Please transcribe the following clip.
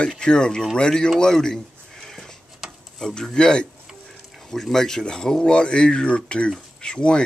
Takes care of the radial loading of your gate, which makes it a whole lot easier to swing.